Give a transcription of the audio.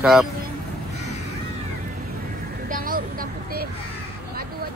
ครับ Udang laut, udang putih. Madu.